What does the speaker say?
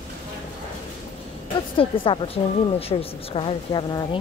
Let's take this opportunity to make sure you subscribe if you haven't already.